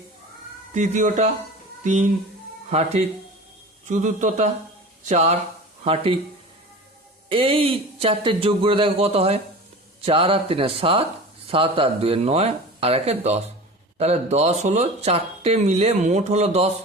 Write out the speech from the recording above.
তৃতীয়টা 3 হাঁটিক, চতুর্থটা 4 হাঁটিক। এই চারটে যোগ করে দেখো কত হয়, 4 আর 3 7, 7 আর 2 9, আর 1 10। তাহলে 10 হলো, চারটে মিলে মোট হলো 10।